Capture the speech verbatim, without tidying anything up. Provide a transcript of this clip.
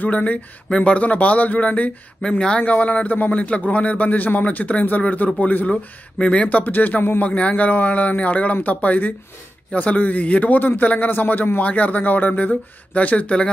చూడండి, మేము పడుతున్న బాధలు చూడండి. మేము న్యాయం కావాలని అడిగితే మమ్మల్ని ఇట్లా గృహ నిర్బంధం చేసి మమ్మల్ని చిత్రహింసలు పెడుతున్నారు పోలీసులు. మేము ఏం తప్పు చేసినాము, మాకు న్యాయం కావాలని అడగడం తప్ప ఇది అసలు ఎటు పోతుంది తెలంగాణ సమాజం మాకే అర్థం కావడం లేదు. దయచేసి తెలంగాణ.